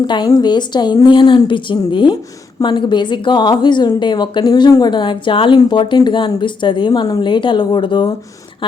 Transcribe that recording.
Time waste అయింది అని అనిపించింది. మనకు బేసిక్గా ఆఫీస్ ఉంటే ఒక్క నిమిషం కూడా నాకు చాలా ఇంపార్టెంట్గా అనిపిస్తుంది. మనం లేట్ వెళ్ళకూడదు.